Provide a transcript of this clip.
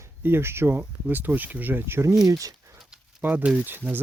І якщо листочки вже чорніють, падають на